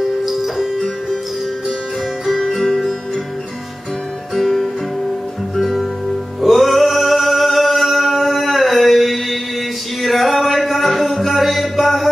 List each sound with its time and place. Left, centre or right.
0.2 s music: centre
2.2 s music: centre
4.4 s music: centre
6.4 s singing: centre
10.0 s music: centre